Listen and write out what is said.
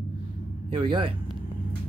Here we go.